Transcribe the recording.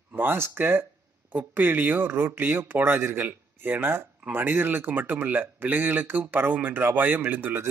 மாஸ்கை குப்பையிலேயோ ரோட்லேயோ போடாதீர்கள். ஏன்னா மனிதர்களுக்கு மட்டுமல்ல விலங்குகளுக்கும் பரவும் என்ற அபாயம் எழுந்துள்ளது.